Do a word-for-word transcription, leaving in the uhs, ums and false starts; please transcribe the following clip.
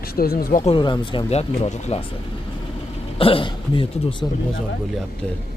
Qishda o'zimiz boqaveramiz ham deyapti, murojaat qilasiz. Bu yerda, do'stlar, bozor bo'lyapti.